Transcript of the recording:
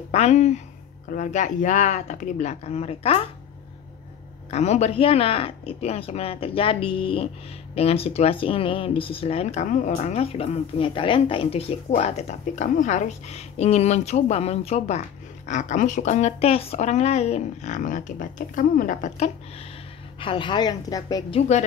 Depan keluarga iya, tapi di belakang mereka kamu berkhianat. Itu yang sebenarnya terjadi dengan situasi ini. Di sisi lain kamu orangnya sudah mempunyai talenta, intuisi kuat, tetapi kamu harus ingin mencoba. Nah, kamu suka ngetes orang lain, nah, mengakibatkan kamu mendapatkan hal-hal yang tidak baik juga.